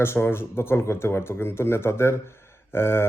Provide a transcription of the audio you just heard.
শহর দখল করতে পারতো, কিন্তু নেতাদের।